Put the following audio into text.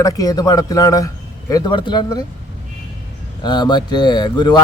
ഇടയ്ക്ക് ഏത് പടത്തിലാണ്? മറ്റേ.